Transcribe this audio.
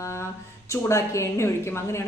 ചൂടാക്കി എണ്ണ ഒഴിക്കും. അങ്ങനെയാണ്.